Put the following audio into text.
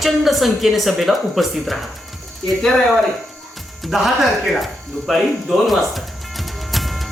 प्रचंड संख्येने सभेला उपस्थित राहा. येत्या रविवारी 10 तारखेला दुपारी 2 वाजता.